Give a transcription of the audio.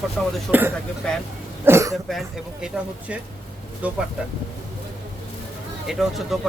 আমাদের শোরুমে থাকবে প্যান্ট, এটা প্যান্ট এবং এটা হচ্ছে দোপাট্টা, এটা হচ্ছে দোপাট্টা।